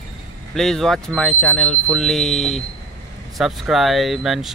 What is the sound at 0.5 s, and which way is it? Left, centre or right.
Speech, centre.